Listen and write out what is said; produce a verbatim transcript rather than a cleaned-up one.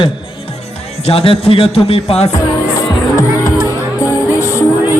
যাদের থেকে তুমি পাস।